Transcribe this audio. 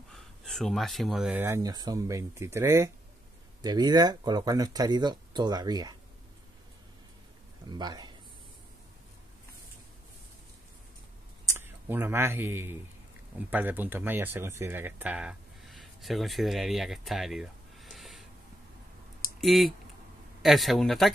Su máximo de daño son 23 de vida, con lo cual no está herido todavía. Vale. Uno más y un par de puntos más ya se considera que está. Se consideraría que está herido. Y el segundo ataque.